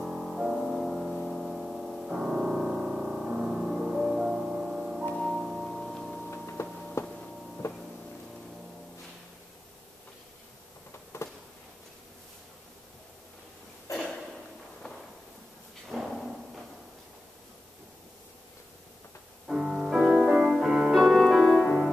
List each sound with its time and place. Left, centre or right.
0.0 s music: centre
6.3 s music: left
7.1 s a sound: centre
13.9 s a sound: left
15.9 s drawer open or close: centre
19.5 s music: centre